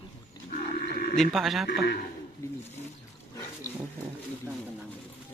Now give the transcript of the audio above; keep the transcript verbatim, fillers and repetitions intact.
Din Pak siapa? Oh.